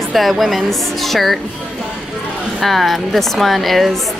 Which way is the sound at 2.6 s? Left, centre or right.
Centre.